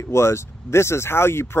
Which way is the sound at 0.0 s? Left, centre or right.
Left.